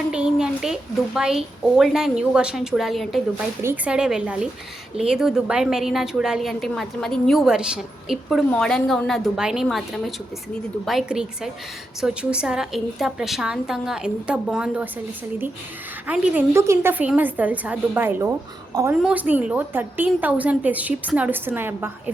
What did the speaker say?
అంటే ఏంటి అంటే Dubai old and new version చూడాలి అంటే దుబాయ్ క్రీక్ సైడే వెళ్ళాలి. లేదు దుబాయ్ మెరీనా చూడాలి అంటే మాత్రం అది న్యూ వర్షన్, ఇప్పుడు మోడర్న్గా ఉన్న దుబాయ్ని మాత్రమే చూపిస్తుంది. ఇది Dubai creek side. So చూసారా ఎంత ప్రశాంతంగా ఎంత బాగుందో అసలు ఇది. అండ్ ఇది ఎందుకు ఇంత ఫేమస్ తెలుసా? దుబాయ్లో ఆల్మోస్ట్ దీనిలో 13,000 ప్లస్ షిప్స్ నడుస్తున్నాయి అబ్బా.